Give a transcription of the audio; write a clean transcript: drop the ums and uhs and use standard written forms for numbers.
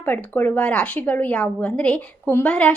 ಪಡೆದುಕೊಳ್ಳುವ ರಾಶಿಗಳು ಯಾವುವು ಅಂದರೆ ಕುಂಭರಾಶಿ.